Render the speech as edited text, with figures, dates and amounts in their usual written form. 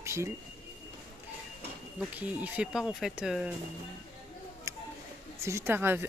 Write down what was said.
Pile. Donc il fait pas en fait, c'est juste un